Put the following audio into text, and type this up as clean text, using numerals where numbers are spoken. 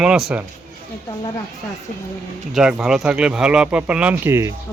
কেমন আছেন? এই তো আল্লাহ রাখছে, আছি ভালো ভাই। যাক, ভালো থাকলে ভালো। আপু, আপনার নাম কি?